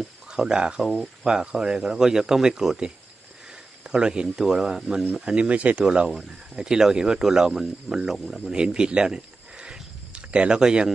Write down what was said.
เขาด่าเขาว่าเขาอะไรเราก็ยังต้องไม่โกรธดิ ถ้าเราเห็นตัวแล้วว่ามันอันนี้ไม่ใช่ตัวเรานะไอ้ที่เราเห็นว่าตัวเรามันหลงแล้วมันเห็นผิดแล้วเนี่ย แต่เราก็ยัง